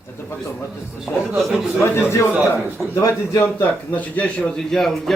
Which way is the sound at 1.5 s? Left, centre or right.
Centre.